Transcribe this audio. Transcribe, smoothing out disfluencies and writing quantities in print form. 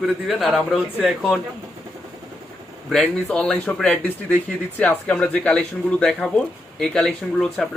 করে দিবেন। আর আমরা হচ্ছে এখন brand miss online শপের অ্যাড্রেসটি দেখিয়ে দিচ্ছি। আজকে আমরা যে কালেকশনগুলো দেখাবো, এই কালেকশনগুলো হচ্ছে আপনারা।